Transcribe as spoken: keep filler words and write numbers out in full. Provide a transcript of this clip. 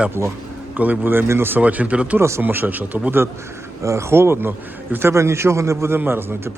Тепло. Коли буде мінусова температура сумасшедша, то буде е, холодно і в тебе нічого не буде мерзнути. Ти.